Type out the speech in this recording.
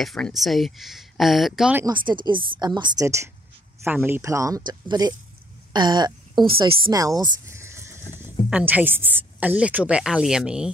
Different. So garlic mustard is a mustard family plant, but it also smells and tastes a little bit allium-y.